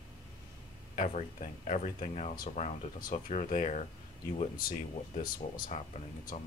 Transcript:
Everything else around it. So if you're there, you wouldn't see what was happening. It's on.